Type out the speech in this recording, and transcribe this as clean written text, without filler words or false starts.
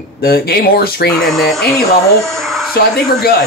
The game over screen and any level. So I think we're good.